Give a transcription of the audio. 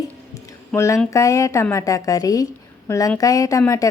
ములంకాయ టమాటా curry. ములంకాయ టమాటా.